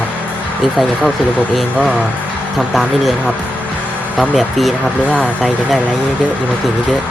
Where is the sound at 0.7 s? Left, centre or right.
Centre.